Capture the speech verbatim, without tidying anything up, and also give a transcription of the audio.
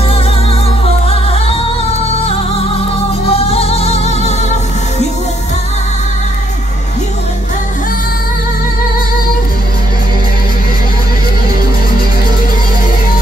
You and I, you and I.